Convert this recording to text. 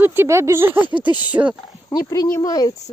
Тут тебя обижают еще, не принимают.